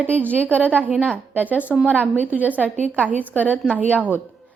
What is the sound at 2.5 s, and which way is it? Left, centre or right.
Speech, left.